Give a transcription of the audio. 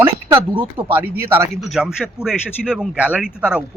অনেকটা দূরত্ব পাড়ি দিয়ে তারা কিন্তু জামশেদপুরে এসেছিল এবং গ্যালারিতে তারা।